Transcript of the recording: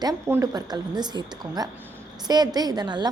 பூண்டு பற்கள் வந்து சேர்த்துக்கோங்க. சேர்த்து இதை நல்லா